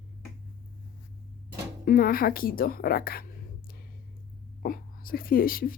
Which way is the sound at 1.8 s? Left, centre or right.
Left.